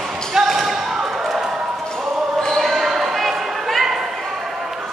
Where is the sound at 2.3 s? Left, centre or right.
Centre.